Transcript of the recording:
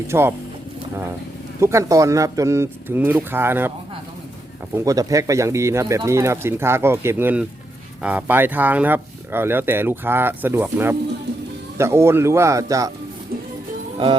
ชอบ ทุกขั้นตอนนะครับ จนถึงมือลูกค้านะครับ ผมก็จะแพ็คไปอย่างดีนะครับ แบบนี้นะครับสินค้าก็เก็บเงิน ปลายทางนะครับแล้วแต่ลูกค้าสะดวกนะครับ จะโอนหรือว่าจะ